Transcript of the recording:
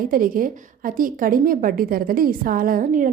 ರೈತರಿಗೆ ಅತಿ ಕಡಿಮೆ ಬಡ್ಡಿ ದರದಲ್ಲಿ ಸಾಲ.